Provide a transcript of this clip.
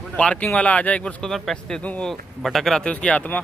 Parking वाला आ जाए एक बार, उसको मैं पैसे दे दूँ, वो भटक रहा था उसकी आत्मा।